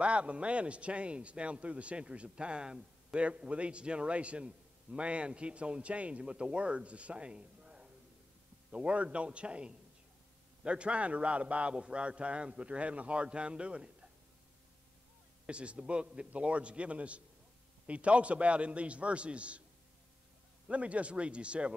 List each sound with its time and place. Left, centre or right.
0.0 s a man's voice: centre
15.4 s a man's voice: centre
20.6 s a man's voice: centre